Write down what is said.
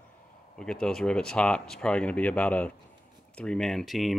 We'll get those rivets hot. It's probably going to be about a three-man team.